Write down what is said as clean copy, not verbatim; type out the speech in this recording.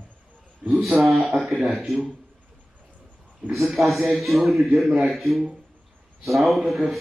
ብዙ ስራ አቅዳችሁ እንቅስቃሴያችሁን ጀምራችሁ ስራው ተከፍቶ።